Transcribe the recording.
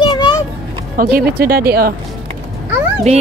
Oh, give it to Daddy, oh.